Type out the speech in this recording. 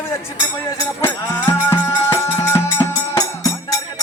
చింతింపజేసినప్పుడు.